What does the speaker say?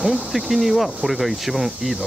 本的にはこれが一番いいだ。